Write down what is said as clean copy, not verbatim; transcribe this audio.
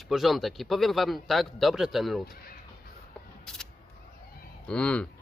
Porządek. I powiem wam tak, dobry ten lód.